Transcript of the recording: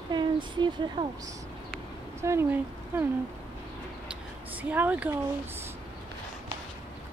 And see if it helps. So anyway, I don't know. See how it goes.